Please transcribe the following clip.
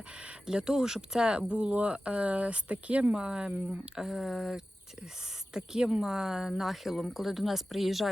Для того, щоб це було з таким нахилом, коли до нас приїжджають.